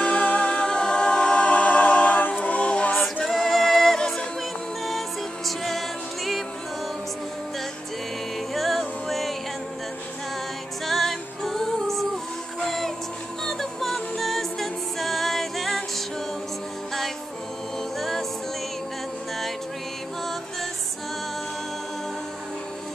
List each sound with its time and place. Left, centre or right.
0.0 s a capella: left
1.4 s a capella: left
3.3 s music: centre
5.6 s music: centre
8.5 s music: centre
10.9 s music: centre